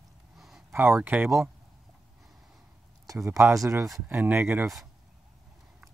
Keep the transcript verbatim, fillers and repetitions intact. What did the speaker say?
Power cable to the positive and negative.